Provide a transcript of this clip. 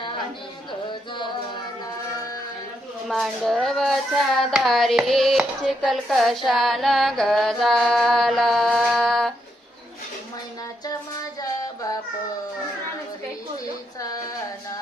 गजाला. मांडवाच्या दारी चिखल कशाला गजाला. मैनाच्या माझ्या बाप.